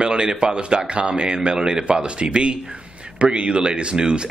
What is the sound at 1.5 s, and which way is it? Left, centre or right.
A man's voice, centre.